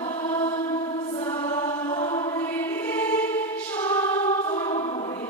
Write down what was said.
Nous.